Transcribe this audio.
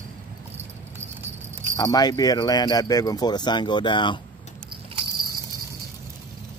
I might be able to land that big one before the sun go down.